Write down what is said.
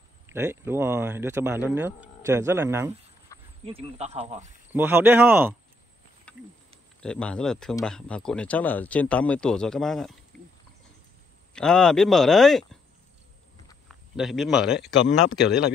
Đấy, đúng rồi, đưa cho bà luôn nước. Trời rất là nắng. Mùa hào đê ho. Đấy, bà rất là thương bà. Bà cụ này chắc là trên 80 tuổi rồi các bác ạ. À, biết mở đấy. Đây, biết mở đấy, cầm nắp kiểu đấy là.